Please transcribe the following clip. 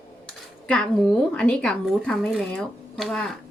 กากหมู อันนี้กากหมูทำไว้แล้ว เพราะว่า